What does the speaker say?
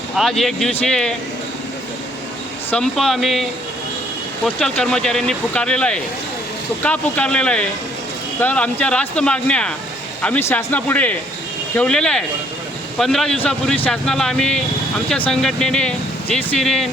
आज एक दिवसीय संप आम्ही पोस्टल कर्मचाऱ्यांनी पुकारलेला आहे. तो का पुकारलेला आहे? तर आमच्या रास्त मागण्या आम्ही शासनापुढे ठेवलेल्या आहेत. 15 दिवसापूर्वी शासनाला आम्ही आमच्या संघटनेने JCने.